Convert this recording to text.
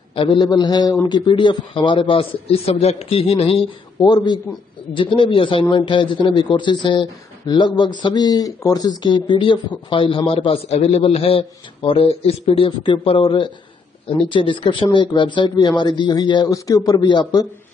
Available है। उनकी PDF हमारे पास इस सब्जेक्ट की ही नहीं और भी जितने भी असाइनमेंट हैं, जितने भी कोर्सेज हैं, लगभग सभी कोर्सेज की पीडीएफ फाइल हमारे पास अवेलेबल है। और इस पीडीएफ के ऊपर और नीचे डिस्क्रिप्शन में एक वेबसाइट भी हमारी दी हुई है, उसके ऊपर भी आप।